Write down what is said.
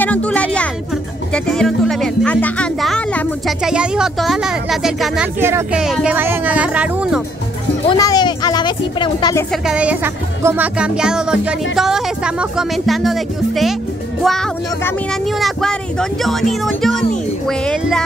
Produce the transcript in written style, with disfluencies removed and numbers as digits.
Dieron tu labial. Ya te dieron tu labial. Anda, anda, la muchacha ya dijo, todas las del canal quiero que vayan a agarrar uno. Una a la vez y preguntarle acerca de ella cómo ha cambiado don Johnny. Todos estamos comentando de que usted, wow, no camina ni una cuadra y don Johnny, don Johnny. ¡Huela!